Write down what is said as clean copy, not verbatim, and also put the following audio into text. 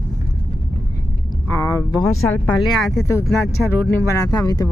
और बहुत साल पहले आए थे तो उतना अच्छा रोड नहीं बना था, अभी तो।